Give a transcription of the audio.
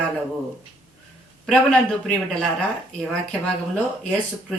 ప్రభునందు ప్రియబిడ్డలారా, ఈ వాక్య భాగంలో యేసుక్రీస్తు.